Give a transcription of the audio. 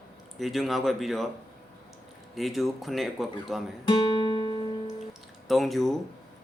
လေးကြိုး၅ကွက်ပြီးတော့လေးကြိုး9အကွက်ကိုသွားမယ်။3ကြိုး။